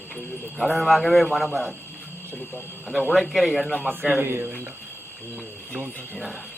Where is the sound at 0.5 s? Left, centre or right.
Centre.